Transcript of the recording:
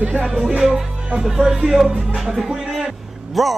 To Capitol Hill, up the First Hill, up to Queen Anne. Raw.